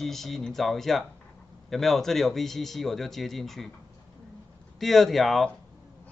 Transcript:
你找一下有没有？这里有 VCC，我就接进去。第二条。